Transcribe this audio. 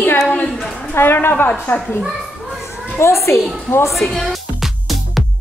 I don't know about Chucky. We'll see. We'll see.